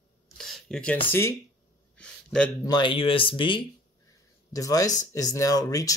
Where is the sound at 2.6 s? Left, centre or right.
Centre.